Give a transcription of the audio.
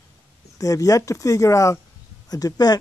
They have yet to figure out a defense.